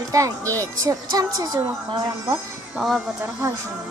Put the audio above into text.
일단 얘 참치 주먹밥을 한번 먹어보도록 하겠습니다.